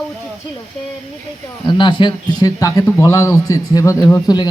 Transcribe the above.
উচিত ছিল, সে এমনিতেই তো। না, সে তাকে তো বলা উচিত, সে এভাবে চলে গেল।